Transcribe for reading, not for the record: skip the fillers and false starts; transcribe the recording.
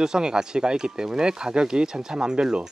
희소성의 가치가 있기 때문에 가격이 천차만별로.